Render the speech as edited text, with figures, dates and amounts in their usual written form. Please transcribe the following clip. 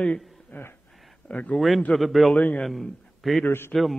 Go into the building, and Peter's still